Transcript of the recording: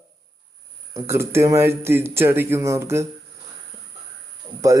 കൃത്യമായി തിരിച്ചടയ്ക്കുന്നവർക്ക്.